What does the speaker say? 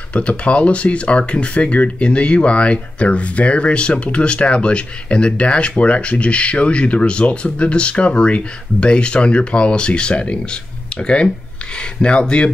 But the policies are configured in the UI. They're very, very simple to establish, and the dashboard actually just shows you the results of the discovery based on your policy settings. Okay? Now, the